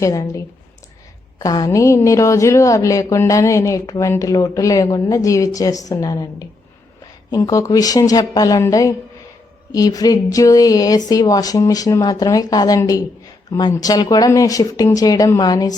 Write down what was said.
కానీ ఇన్ని రోజులు అవి లేకుండా నేను ఎటువంటి లోటు లేకుండా జీవించేస్తున్నానండి. ఇంకొక విషయం చెప్పాలంటే ఈ fridge, AC, washing machine మాత్రమే కాదండి, మంచాలు కూడా మేము షిఫ్టింగ్ చేయడం మానేసి.